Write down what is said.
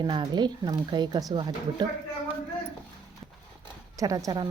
ಆಗಲಿ ನಮ್ಮ ಕೈ ಕಸುವು ಹಾಕಿಬಿಟ್ಟು ಚರ ಚರ.